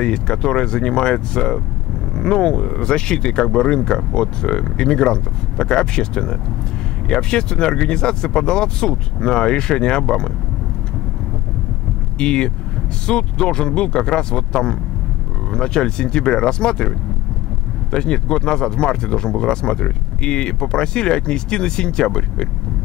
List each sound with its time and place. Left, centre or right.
0.0 s speech: centre
12.2 s speech: centre
17.9 s speech: centre